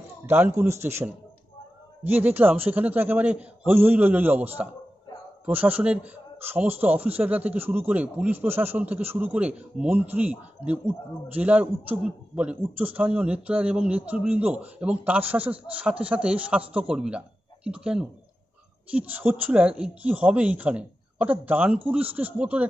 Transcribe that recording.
Dankuni station গিয়ে দেখলাম সেখানে তো একেবারে হৈ হৈ রই রই অবস্থা। প্রশাসনের সমস্ত অফিসাররা থেকে শুরু করে পুলিশ প্রশাসন থেকে শুরু করে মন্ত্রী, জেলার উচ্চস্থানীয় নেতা এবং নেতৃবৃন্দ এবং তার সাথে সাথে সাথে স্বাস্থ্যকর্মীরা। কিন্তু কেন, কি হচ্ছিল, কি হবে এইখানে? অর্থাৎ ডানকুনি স্টেশন মতন।